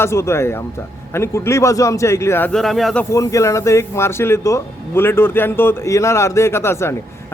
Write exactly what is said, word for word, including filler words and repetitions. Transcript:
त्रास होतो आहे आमचा आणि कुठलीही बाजू आमची ऐकली नाही. जर आम्ही आता फोन केला ना, तर एक मार्शल येतो बुलेटवरती आणि तो येणार अर्धे एका तासाने.